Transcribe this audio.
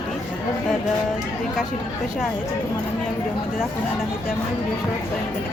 तर ती काशी ट्रिप कशी आहे ते तुम्हाला मी या व्हिडिओमध्ये दाखवणार आहे, त्यामुळे व्हिडिओ शेवटपर्यंत.